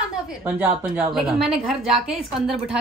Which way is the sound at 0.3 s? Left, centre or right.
Centre.